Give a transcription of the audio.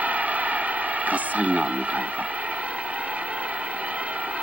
喝采が迎えた。